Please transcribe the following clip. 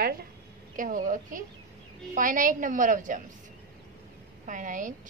क्या होगा कि finite number of jumps, finite.